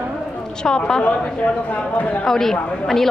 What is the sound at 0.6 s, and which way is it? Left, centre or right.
Speech, centre.